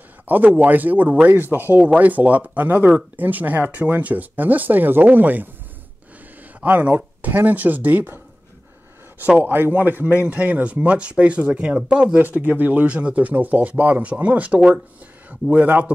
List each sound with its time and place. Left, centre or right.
0.3 s speech: right
6.6 s speech: right
9.4 s speech: right